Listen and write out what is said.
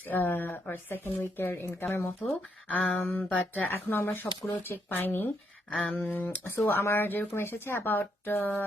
or second উইকের ইনকামের মতো, but এখনো আমরা সবগুলো চেক পাইনি। সো আমার যেরকম এসেছে অ্যাবাউট